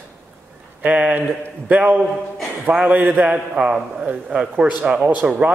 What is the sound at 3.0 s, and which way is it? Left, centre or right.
A man's voice, centre.